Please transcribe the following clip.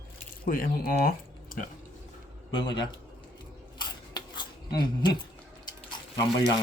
คุยไอ้มึงอ๋อเนี่ย เบิ่งก่อนจ้ะ นำไปยัง